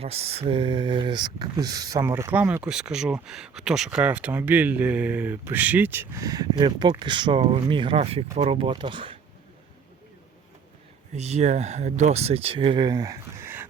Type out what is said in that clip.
Зараз саму рекламу якусь скажу. Хто шукає автомобіль, пишіть. Поки що мій графік по роботах є досить.